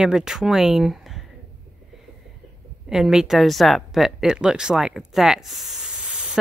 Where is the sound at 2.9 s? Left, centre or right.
Centre.